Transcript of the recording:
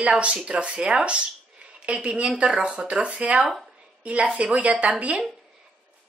Pelaos y troceaos, el pimiento rojo troceado y la cebolla también.